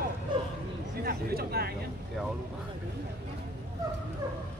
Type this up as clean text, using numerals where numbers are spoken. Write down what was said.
Đi thẳng với trọng tài nhé. Kéo luôn.